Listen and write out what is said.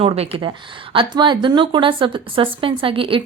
ನೋಡಬೇಕಿದೆ. ಅಥವಾ ಇದನ್ನು ಕೂಡ ಸಸ್ಪೆನ್ಸ್ ಆಗಿ.